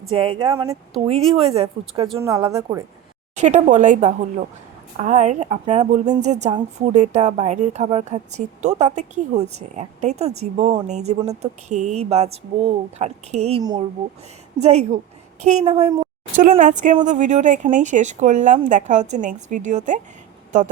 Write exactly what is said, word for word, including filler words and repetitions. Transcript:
জায়গা মানে তৈরি হয়ে যায় ফুচকার জন্য আলাদা করে, সেটা বলাই বাহুল্য। আর আপনারা বলবেন যে জাঙ্ক ফুড, এটা বাইরের খাবার খাচ্ছি, তো তাতে কি হয়েছে? একটাই তো জীবন, এই জীবনে তো খেয়েই বাঁচবো আর খেয়েই মরবো। যাই হোক, খেয়েই না হয়। চলুন আজকের মতো ভিডিওটা এখানেই শেষ করলাম, দেখা হচ্ছে নেক্সট ভিডিওতে। তত।